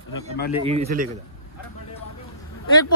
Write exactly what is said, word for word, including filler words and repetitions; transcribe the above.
मैं ले, इसे लेके जा। एक।